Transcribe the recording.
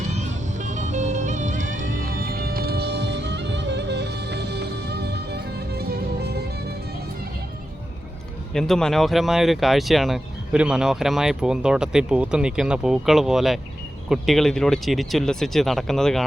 എന്തു മനോഹരമായൊരു കാഴ്ചയാണ്. ഒരു മനോഹരമായ പൂന്തോട്ടത്തിൽ പൂത്ത് നിൽക്കുന്ന പൂക്കൾ പോലെ കുട്ടികൾ ഇതിലൂടെ ചിരിച്ചുല്ലസിച്ച് നടക്കുന്നത് കാണാം.